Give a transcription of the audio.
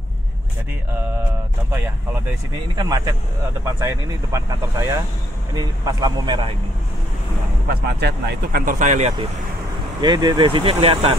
Jadi contoh ya, kalau dari sini ini kan macet, depan saya ini depan kantor saya, ini pas lampu merah ini. Nah, ini pas macet, nah itu kantor saya lihatin. Jadi dari sini kelihatan.